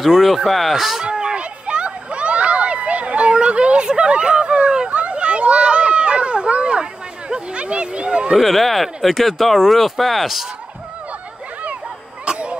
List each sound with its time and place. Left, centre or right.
0.2 s speech: centre
0.7 s speech: centre
1.3 s a sound: right
4.8 s a sound: right
6.8 s speech: right
8.4 s speech: centre
12.3 s honk: right